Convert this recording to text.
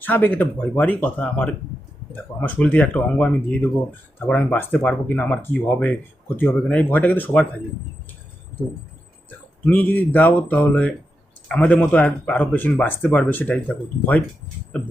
স্বাভাবিক, এটা ভয় পাওয়ারই কথা। আমার দেখো, আমার শরীর থেকে একটা অঙ্গ আমি দিয়ে দেবো, তারপর আমি বাঁচতে পারবো কি না, আমার কী হবে, ক্ষতি হবে কি না, এই ভয়টা কিন্তু সবার থাকে। তো দেখো, তুমি যদি দাও তাহলে আমাদের মতো আরও পেশেন্ট বাঁচতে পারবে, সেটাই। দেখো, ভয়।